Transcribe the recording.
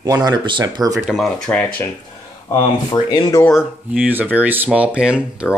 100% perfect amount of traction. For indoor, you use a very small pin. They're